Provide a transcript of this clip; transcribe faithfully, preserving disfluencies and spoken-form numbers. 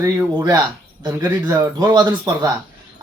ओव्या, धनगरी ढोलवादन स्पर्धा.